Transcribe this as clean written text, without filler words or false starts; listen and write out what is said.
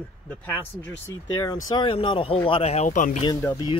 The passenger seat there. I'm sorry I'm not a whole lot of help on BMWs.